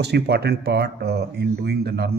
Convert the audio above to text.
Most important part in doing the normal.